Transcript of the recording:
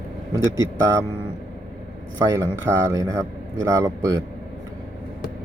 มันจะติดตาม ไฟหลังคาเลยนะครับ เวลาเราเปิด